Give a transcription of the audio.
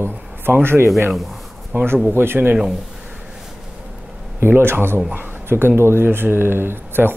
方式也变了嘛，方式不会去那种娱乐场所嘛，就更多的就是在。